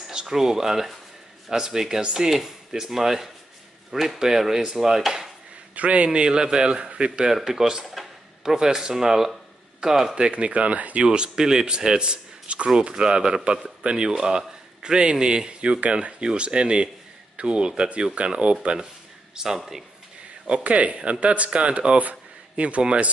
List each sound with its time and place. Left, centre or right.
0.1 s speech: centre
5.8 s speech: right
6.0 s speech: right
7.4 s speech: centre
7.9 s drawer open or close: centre
8.5 s speech: centre
10.1 s speech: right
11.1 s speech: centre
19.3 s speech: centre
20.4 s speech: right